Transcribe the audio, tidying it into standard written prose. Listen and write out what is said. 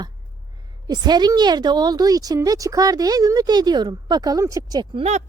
Serin yerde olduğu için de çıkar diye ümit ediyorum. Bakalım çıkacak mı? Ne